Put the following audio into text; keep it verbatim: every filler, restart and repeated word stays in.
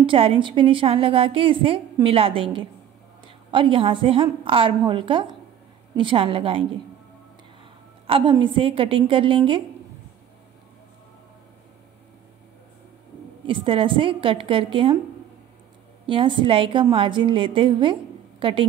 चार इंच पे निशान लगा के इसे मिला देंगे और यहाँ से हम आर्म होल का निशान लगाएंगे। अब हम इसे कटिंग कर लेंगे। इस तरह से कट करके हम यहाँ सिलाई का मार्जिन लेते हुए कटिंग।